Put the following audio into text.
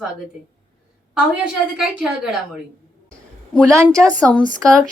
स्वागत आहे. पाहूया शहरातील काही ठळक घडामोडी. मुलांच्या संस्कार.